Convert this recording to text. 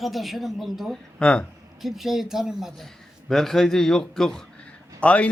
Arkadaşını buldu. Ha. Kimseyi tanımadı. Berkay diyor yok yok. Aynı.